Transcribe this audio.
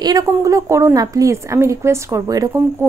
এরকমগুলো করো না প্লিজ, আমি রিকোয়েস্ট করবো, এরকম।